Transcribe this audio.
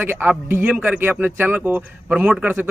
कि आप डीएम करके अपने चैनल को प्रमोट कर सकते हो।